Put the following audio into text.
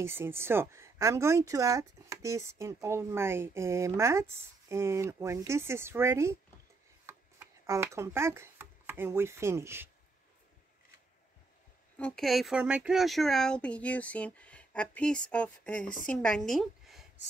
So I'm going to add this in all my mats, and when this is ready, I'll come back and we finish. Okay, for my closure, I'll be using a piece of seam binding.